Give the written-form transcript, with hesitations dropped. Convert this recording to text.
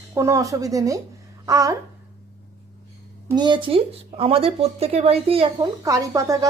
কোনো অসুবিধে নেই। আর নিয়েছি, আমাদের প্রত্যেকের বাড়িতেই এখন কারি পাতা গাছ।